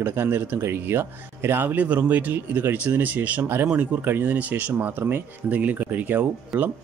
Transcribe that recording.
കിടക്കാൻ നേരത്തും കഴിക്കുക. രാവിലെ വെറും വയറ്റിൽ ഇത് കഴിച്ചതിന് ശേഷം അരമണിക്കൂർ കഴിഞ്ഞതിന് ശേഷം മാത്രമേ എന്തെങ്കിലും കഴിക്കാവൂ. വെള്ളം.